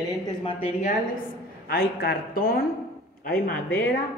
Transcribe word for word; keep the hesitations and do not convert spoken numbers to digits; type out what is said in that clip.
Diferentes materiales, hay cartón, hay madera.